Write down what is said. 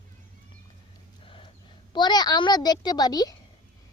পরে আমরা দেখতে পারি।